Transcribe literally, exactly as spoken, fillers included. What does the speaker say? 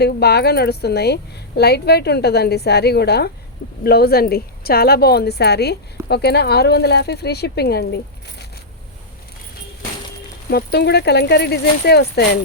బాగా నడుస్తున్నాయి. Light weight ఉంటుందండి శారీ కూడా. బ్లౌజ్ అండి, చాలా బాగుంది శారీ, ఓకేనా? ఆరు వందల యాభై ఫ్రీ షిప్పింగ్ అండి. మొత్తం కూడా కలంకారీ డిజైన్సే వస్తాయండి.